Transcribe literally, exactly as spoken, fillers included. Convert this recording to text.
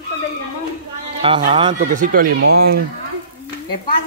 Ajá, un toquecito de limón. ¿Qué pasa?